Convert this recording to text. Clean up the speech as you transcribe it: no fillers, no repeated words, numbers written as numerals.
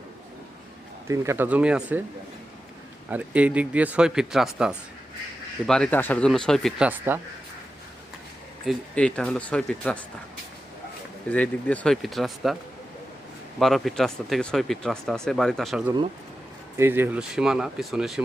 3 কাঠা জমি আছে। আর এই দিক দিয়ে 6 ফিট রাস্তা আছে। এই বাড়িতে আসার জন্য 6 ফিট রাস্তা। এইটা হলো 6 ফিট রাস্তা। এই যে এই দিক দিয়ে 6 ফিট রাস্তা, 12 ফিট রাস্তা থেকে 6 ফিট রাস্তা আছে বাড়িতে আসার জন্য। এই যে হলো সীমানা, পিছনের সীমানা।